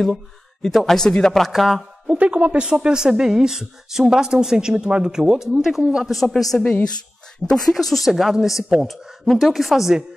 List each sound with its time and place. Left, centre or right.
0.0 s speech: centre
2.1 s speech: right; by 5.8 s centre
5.8 s speech: centre
6.0 s speech: centre